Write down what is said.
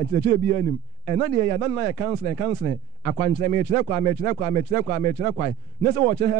Nkyerɛkyerɛ biara nnim. Ɛnɛ deɛ yɛadan no ayɛ counseling, counseling, akwankyerɛ, mekyerɛ kwan, mekyerɛ kwan, mekyerɛ kwan, mekyerɛ kwan. Nyɛ sɛ wɔkyerɛ.